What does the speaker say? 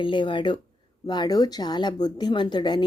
వెళ్ళేవాడు. వాడు చాలా బుద్ధిమంతుడని.